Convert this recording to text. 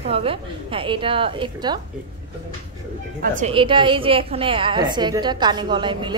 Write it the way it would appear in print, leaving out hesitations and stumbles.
হবে। হ্যাঁ, এটা একটা। আচ্ছা, এটা এই যে এখানে আছে একটা কানে গলায় মিলে।